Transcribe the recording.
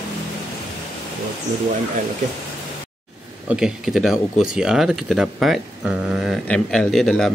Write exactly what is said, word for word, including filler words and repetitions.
dua puluh dua mililiter, okey. Okey, kita dah ukur C R, kita dapat uh, M L dia dalam.